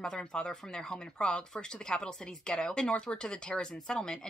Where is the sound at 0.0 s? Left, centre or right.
Centre.